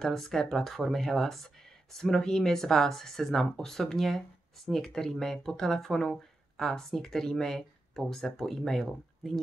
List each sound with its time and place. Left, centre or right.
0.0 s speech: centre